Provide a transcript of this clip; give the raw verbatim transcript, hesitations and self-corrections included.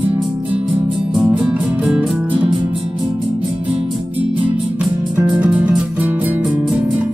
(no speech)